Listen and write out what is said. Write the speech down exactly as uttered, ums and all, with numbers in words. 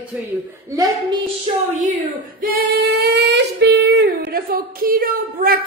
To you. Let me show you this beautiful keto breakfast.